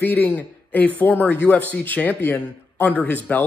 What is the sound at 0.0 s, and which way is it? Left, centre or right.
Speech, left.